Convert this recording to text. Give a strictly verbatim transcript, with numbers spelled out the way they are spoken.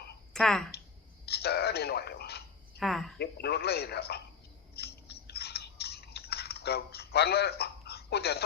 ค่ะ แต่นี่หน่อย ค่ะ เก็บรถเลยแหละก็ฝันว่าผู้จะ